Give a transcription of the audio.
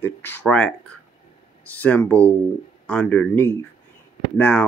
the track symbol underneath. Now,